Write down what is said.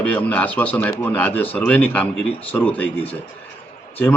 અમને આશ્વાસન આપ્યું અને આજે સર્વેની કામગીરી શરૂ થઈ ગઈ છે. જેમાં